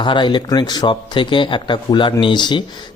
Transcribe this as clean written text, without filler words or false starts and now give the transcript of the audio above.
Sahara electronic shop থেকে একটা cooler নিয়েছি।